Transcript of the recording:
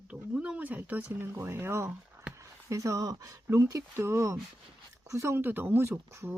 너무너무 잘 떠지는 거예요. 그래서 롱팁도 구성도 너무 좋고.